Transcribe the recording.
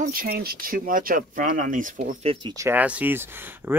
Don't change too much up front on these 450 chassis.